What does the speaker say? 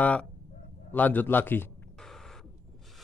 Lanjut lagi.